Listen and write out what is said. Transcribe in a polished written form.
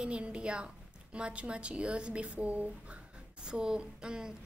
In India much much years before. So.